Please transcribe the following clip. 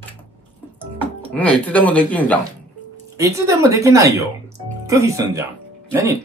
うん、いつでもできんじゃん。いつでもできないよ。拒否すんじゃん。何？